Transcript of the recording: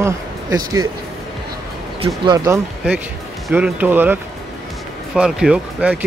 Eski Juke'lardan pek görüntü olarak farkı yok. Belki.